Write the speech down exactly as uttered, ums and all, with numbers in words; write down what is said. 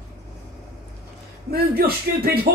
Move your stupid horse.